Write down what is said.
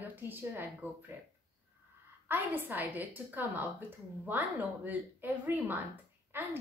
your teacher at GoPrep. I decided to come up with one novel every month and